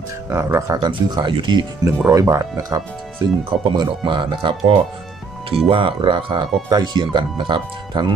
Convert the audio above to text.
ราคาการซื้อขายอยู่ที่ 100 บาทนะครับ ซึ่งเขาประเมินออกมานะครับ ก็ ถือว่าราคาก็ใกล้เคียงกันนะครับ ทั้ง